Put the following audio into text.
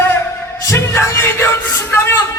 심장이 되어주신다면.